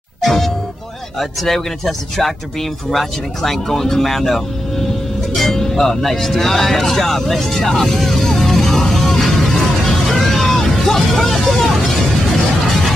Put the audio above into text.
Today we're going to test the tractor beam from Ratchet and Clank Going Commando. Oh, nice, dude. Nice job. Nice job.